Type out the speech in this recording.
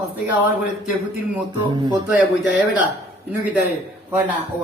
হজ থাকি আওয়ার পরে তেফুতির মতো কত বইতা, "এ বেটা, ইনো কিতা রে?" কয় না, ও।